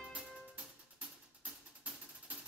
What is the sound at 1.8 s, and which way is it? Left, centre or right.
Music, right.